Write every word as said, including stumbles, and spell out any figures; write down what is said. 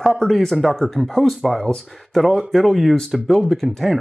properties and Docker Compose files that it'll use to build the container.